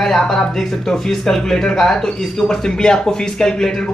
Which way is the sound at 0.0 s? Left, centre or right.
Centre.